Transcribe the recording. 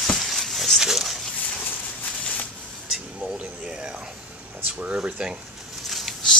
That's the T-molding, yeah. That's where everything.